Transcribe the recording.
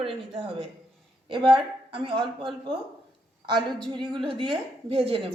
করে নিতে হবে। এবার আমি অল্প অল্প আলুর ঝুড়িগুলো দিয়ে ভেজে নেব।